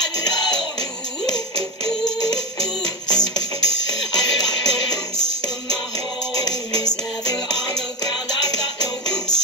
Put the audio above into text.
No roots. I've got no roots, but my home was never on the ground. I've got no roots.